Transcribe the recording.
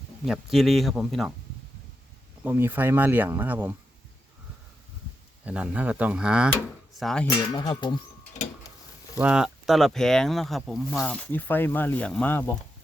เงียบจีรีครับผมพี่น้อง บ่มีไฟมาเลี้ยงนะครับผม ฉะนั้นเราก็ต้องหาสาเหตุนะครับผม ว่าแต่ละแผงนะครับผมว่ามีไฟมาเลี้ยงมาบ่